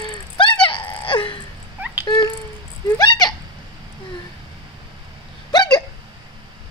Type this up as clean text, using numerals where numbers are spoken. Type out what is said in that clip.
Bulaga! Bulaga! Bulaga!